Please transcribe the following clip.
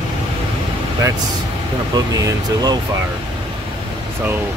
That's going to put me into low fire. So